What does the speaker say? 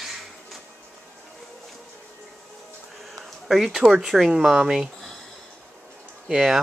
Are you torturing Mommy? Yeah.